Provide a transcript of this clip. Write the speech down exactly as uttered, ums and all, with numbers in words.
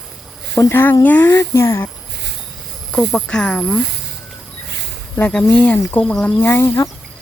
หนทางยากยาก กกบักขาม แล้วก็มีอันกกบักลำไยเนาะ